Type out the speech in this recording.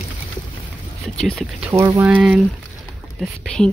It's a Juicy Couture one. This pink.